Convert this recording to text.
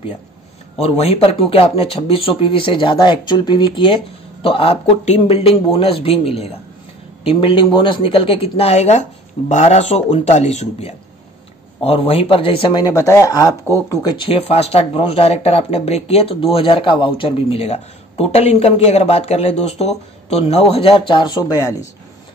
रुपया। और वहीं पर क्योंकि आपने 2600 पीवी से ज़्यादा एक्चुअल पीवी किए तो आपको team building bonus भी मिलेगा। Team building bonus निकल के कितना आएगा, 1239 रुपया। और वहीं पर जैसे मैंने बताया आपको, क्योंकि 6 fast start bronze director आपने ब्रेक किए तो 2000 का वाउचर भी मिलेगा। टोटल इनकम की अगर बात कर ले दोस्तों तो 9442।